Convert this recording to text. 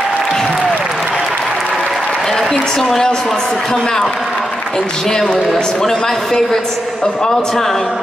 And I think someone else wants to come out and jam with us. One of my favorites of all time.